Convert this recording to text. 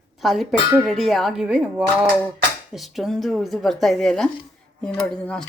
ಥಾಲಿಪೆಟ್ಟು ready ಆಗಿವೆ. Wow, ಎಷ್ಟೊಂದು ಇದು ಬರ್ತಾ ಇದೆಯಲ್ಲ. ಈಗ ನೋಡಿ.